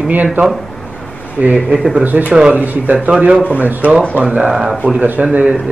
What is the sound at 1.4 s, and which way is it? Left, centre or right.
A man's voice, right.